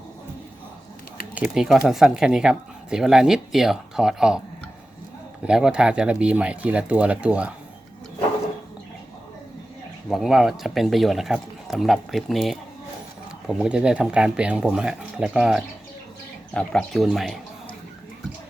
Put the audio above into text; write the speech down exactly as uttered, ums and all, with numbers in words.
คลิปนี้ก็สั้นๆแค่นี้ครับ เสียเวลานิดเดียวถอดออก แล้วก็ทาจาระบีใหม่ทีละตัวละตัว หวังว่าจะเป็นประโยชน์นะครับสำหรับคลิปนี้ ผมก็จะได้ทำการเปลี่ยนของผมฮะ แล้วก็ ปรับจูนใหม่